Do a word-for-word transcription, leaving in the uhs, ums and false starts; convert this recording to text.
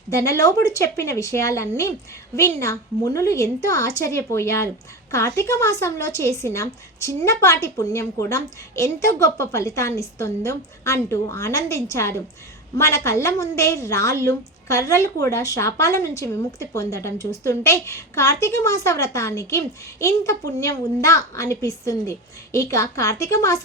ధనలోభుడు చెప్పిన విషయాలన్నీ విన్న మునులు ఎంతో ఆశ్చర్యపోయారు. కార్తీక మాసంలో చేసిన చిన్నపాటి పుణ్యం కూడా ఎంతో గొప్ప ఫలితాన్నిస్తుందో అంటూ ఆనందించారు. మన కళ్ళ ముందే రాళ్ళు, కర్రలు కూడా శాపాల నుంచి విముక్తి పొందడం చూస్తుంటే కార్తీక మాస వ్రతానికి ఇంత పుణ్యం ఉందా అనిపిస్తుంది. ఇక కార్తీక మాస.